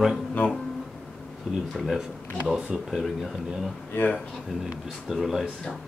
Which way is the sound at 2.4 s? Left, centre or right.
Centre.